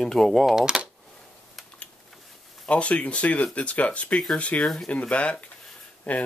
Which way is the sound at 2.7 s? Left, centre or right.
Left.